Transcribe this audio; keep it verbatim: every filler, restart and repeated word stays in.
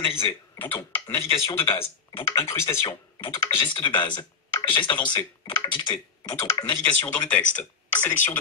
Personnalisé. Bouton. Navigation de base. Bouton. Incrustation. Bouton. Geste de base. Geste avancé. Dictée. Bouton. Navigation dans le texte. Sélection de.